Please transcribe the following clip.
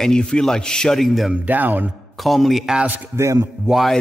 and you feel like shutting them down, calmly ask them why.